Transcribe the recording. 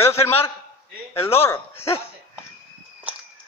¿Puedo filmar? El loro.